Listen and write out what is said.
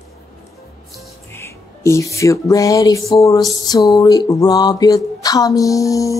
If you're ready for a story, rub your tummy.